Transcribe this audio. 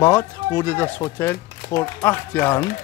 Gebaut wurde das Hotel vor 8 Jahren.